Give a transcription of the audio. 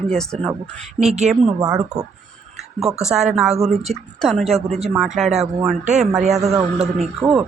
చేస్తున్నావు? నీ గేమ్ నువ్వు ఆడుకో. ఇంకొకసారి నా గురించి తనుజ గురించి మాట్లాడావు అంటే మర్యాదగా ఉండదు నీకు.